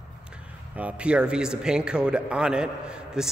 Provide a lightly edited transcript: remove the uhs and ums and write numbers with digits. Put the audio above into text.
PRV is the paint code on it. This